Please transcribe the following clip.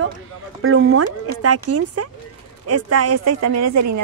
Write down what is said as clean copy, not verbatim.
Plumón está a 15. Esta también es de línea.